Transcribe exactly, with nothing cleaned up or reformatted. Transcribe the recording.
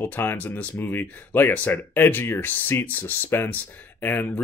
Times in this movie. Like I said, edge of your seat suspense and